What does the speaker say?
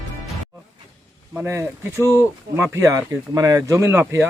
মানে কিছু মাফিয়া আর কি, মানে জমি মাফিয়া।